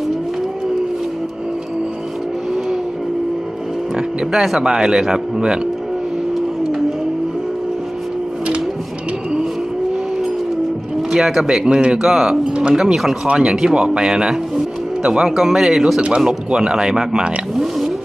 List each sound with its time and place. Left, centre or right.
4.3 s speech: centre
11.1 s speech: centre
12.0 s speech: centre
13.2 s speech: centre